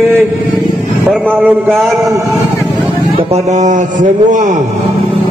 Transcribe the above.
Permaklumkan kepada semua.